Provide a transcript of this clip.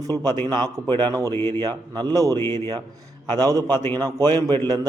Full பார்த்தீங்கன்னா ஆக்குப்பைடான ஒரு area, நல்ல ஒரு ஏரியா. அதாவது பார்த்தீங்கன்னா கோயம்பேடுலேருந்து